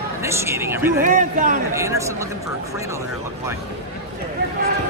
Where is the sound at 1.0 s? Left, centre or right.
Right.